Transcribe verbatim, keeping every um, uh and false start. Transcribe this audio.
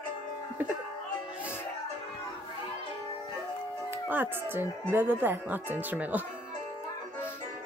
Lots to, blah, blah, blah, lots of instrumental.